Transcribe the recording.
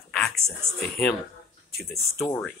Access to him, to the story.